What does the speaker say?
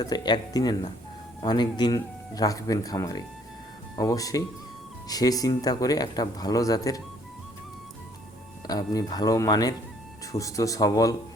তো একদিনের না, অনেক দিন রাখবেন খামারে। অবশ্যই সে চিন্তা করে একটা ভালো জাতের, আপনি ভালো মানের, সুস্থ সবল।